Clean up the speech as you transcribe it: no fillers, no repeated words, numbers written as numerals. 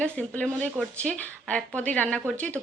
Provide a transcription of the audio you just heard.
সিম্পলের মধ্যেই করছি, আর এক পদেই রান্না করছি। তো।